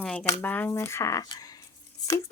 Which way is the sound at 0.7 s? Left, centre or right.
Left.